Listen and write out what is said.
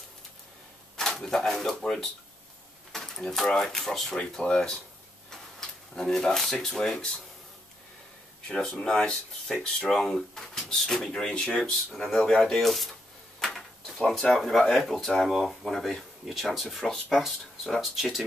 with that end upwards in a bright frost-free place. And then in about 6 weeks you should have some nice thick, strong, stubby green shoots, and then they'll be ideal to plant out in about April time or whenever your chance of frost past. So that's Chitty.